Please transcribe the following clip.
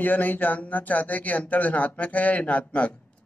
यह नहीं जानना चाहते कि अंतर धनात्मक है या ऋणात्मक।